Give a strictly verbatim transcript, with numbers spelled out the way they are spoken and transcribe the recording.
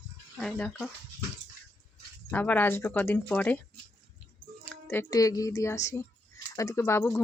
এই দেখো, আবার আসবে কদিন পরে। তো একটু এগিয়ে দিয়ে আসি। ওদিকে বাবু।